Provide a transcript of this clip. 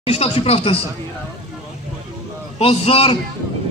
Místa, připravte se. Pozor!